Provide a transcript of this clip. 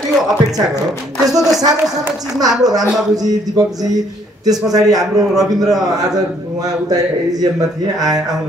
त्यो अपेक्षा गरौँ। त्यस्तो त सानो सानो चिजमा हाम्रो रामबाबुजी, दिपकजी, त्यस पछाडि हाम्रो रविन्द्र आज उहाँ उता एजिएममा थिए, आउनु।